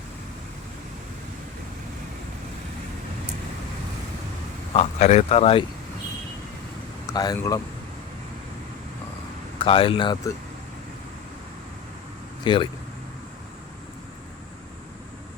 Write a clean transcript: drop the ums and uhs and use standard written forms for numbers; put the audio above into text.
കരയെത്താറായി. കായംകുളം കായലിനകത്ത് കയറി.